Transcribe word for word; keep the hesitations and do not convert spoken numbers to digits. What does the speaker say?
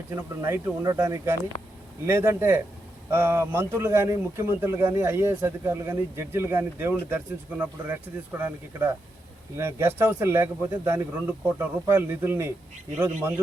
వచ్చినప్పుడు నైట్ ఉండటానికి కానీ, లేదంటే ఆ, మంత్రులు కానీ, ముఖ్యమంత్రులు కానీ, ఐఏఎస్ అధికారులు కానీ, జడ్జిలు కానీ దేవుణ్ణి దర్శించుకున్నప్పుడు రెస్ట్ తీసుకోవడానికి ఇక్కడ గెస్ట్ హౌస్ లేకపోతే దానికి రెండు కోట్ల రూపాయల నిధుల్ని ఈరోజు మంజూరు.